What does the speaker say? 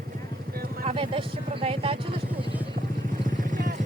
А ви де ще продаєте чи лише тут?